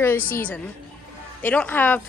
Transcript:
Of the season. They don't have